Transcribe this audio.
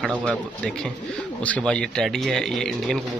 खड़ा हुआ है, देखें। उसके बाद ये टैडी है, ये इंडियन।